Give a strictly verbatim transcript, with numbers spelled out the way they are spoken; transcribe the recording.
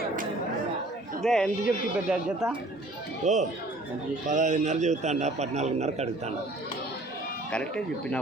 అదే ఎంత చెప్తే పెద్ద జత? ఓ పదహైదున్నర చెబుతాండా, పద్నాలుగున్నరకు అడుగుతాండా. కరెక్టే చెప్పిన.